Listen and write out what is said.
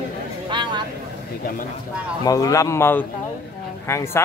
15-10 hàng 6.